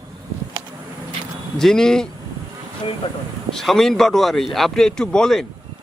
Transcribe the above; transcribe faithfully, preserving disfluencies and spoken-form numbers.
যিনি শামীম পাটোয়ারি, আপনি একটু বলেন।